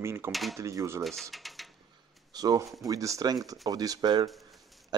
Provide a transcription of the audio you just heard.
Been completely useless. So with the strength of this pair, I